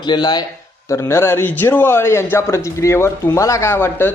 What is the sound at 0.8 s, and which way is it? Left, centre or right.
Speech, left.